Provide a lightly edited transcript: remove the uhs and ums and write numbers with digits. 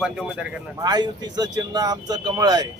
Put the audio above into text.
कोणते उमेदवारी करणार? महायुतीचं चिन्ह आमचं कमळ आहे.